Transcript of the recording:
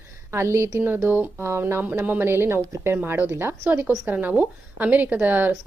ಅಲ್ಲಿ ತಿನ್ನೋದು ನಮ್ಮ ಮನೆಯಲ್ಲಿ ನಾವು ಪ್ರಿಪೇರ್ ಮಾಡೋದಿಲ್ಲ. ಸೊ ಅದಕ್ಕೋಸ್ಕರ ನಾವು ಅಮೆರಿಕದ.